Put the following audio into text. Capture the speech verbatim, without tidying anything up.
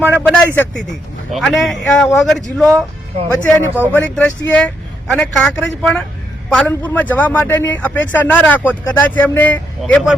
બનાવી શકતી હતી અને અ, વગર જિલ્લો વચ્ચે એની ભૌગોલિક દ્રષ્ટિએ અને કાંકરેજ પણ પાલનપુરમાં જવા માટેની અપેક્ષા ના રાખો, કદાચ એમને એ.